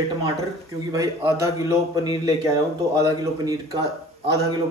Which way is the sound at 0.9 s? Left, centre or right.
Centre.